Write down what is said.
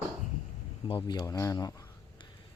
บ่เบี้ยวนะเนาะ